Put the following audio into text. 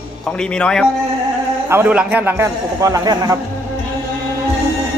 ของดีมีน้อยครับ เอามาดูหลังแท่นหลังแท่นอุปกรณ์หลังแท่นนะครับ